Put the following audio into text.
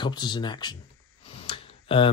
Copters in action.